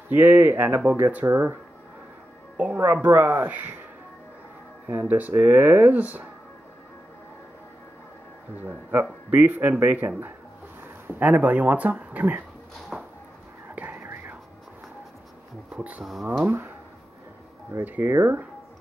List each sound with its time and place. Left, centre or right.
0.1 s a man's voice: right
1.2 s speech: right
2.5 s music: right
3.1 s a man's voice: right
4.8 s a man's voice: right
9.3 s a man's voice: right
12.9 s a sound: centre
13.7 s whispering: right
15.7 s speech: right
16.0 s speech: centre
16.4 s a man's voice: right
17.8 s a man's voice: right
18.1 s speech: right